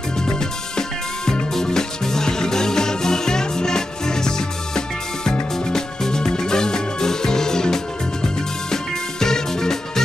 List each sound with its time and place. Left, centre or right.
0.2 s music: centre